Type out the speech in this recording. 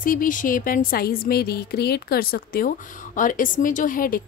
किसी भी shape and size में रिक्रिएट कर सकते हो। और इसमें जो है।